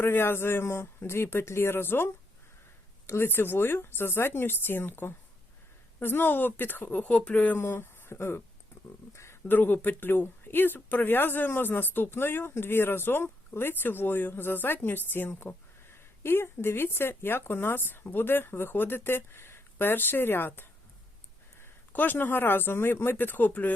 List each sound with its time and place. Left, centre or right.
0.0 s speech: left
3.1 s speech: left
7.6 s speech: left
9.1 s a sound: left
9.5 s speech: left
21.9 s speech: left